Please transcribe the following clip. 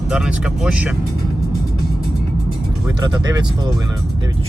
Дарницька площа. Витрата 9,5, 9.